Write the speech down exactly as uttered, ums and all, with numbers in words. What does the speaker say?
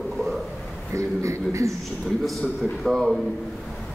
Koja vrijedi do dvije tisuće tridesete kao i